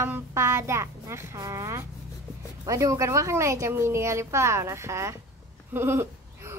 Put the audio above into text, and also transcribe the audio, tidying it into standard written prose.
ำปาดะนะคะ มาดูกันว่าข้างในจะมีเนื้อหรือเปล่านะคะ